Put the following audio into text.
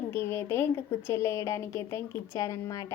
ఇంక ఇవైతే ఇంకా కుచ్చెళ్ళు వేయడానికి అయితే ఇంక ఇచ్చారనమాట.